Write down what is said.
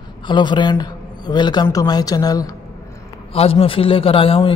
Hello friend, welcome to my channel. आज मैं फिर लेकर आया हूँ।